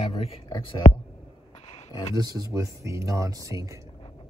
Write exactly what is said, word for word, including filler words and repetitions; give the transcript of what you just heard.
Maverick X L, and this is with the non-sync.